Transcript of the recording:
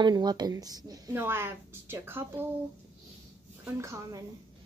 Weapons. No, I have a couple uncommon.